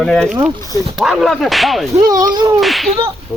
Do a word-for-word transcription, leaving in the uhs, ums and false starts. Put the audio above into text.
Bangladesh.